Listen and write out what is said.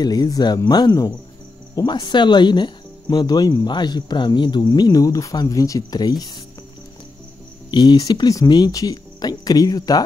Beleza, mano, o Marcelo aí, né, mandou a imagem pra mim do menu do Farm 23 e simplesmente tá incrível, tá?